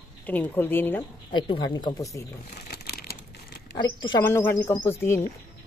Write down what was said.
একটু নিমখোল দিয়ে নিলাম, আর একটু ভার্মি কম্পোস্ট দিয়ে নিলাম, আর একটু সামান্য ভার্মি কম্পোস্ট দিয়ে নিই।